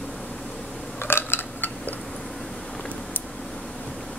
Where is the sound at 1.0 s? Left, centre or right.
Left.